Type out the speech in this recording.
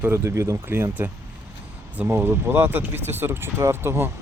Перед обідом клієнти замовили Булата 244-го.